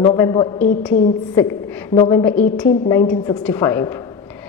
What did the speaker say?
November 18, 1965.